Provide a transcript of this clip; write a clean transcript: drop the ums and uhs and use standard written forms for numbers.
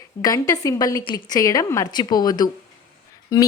గంట సింబల్ని క్లిక్ చేయడం మర్చిపోవద్దు. మీ.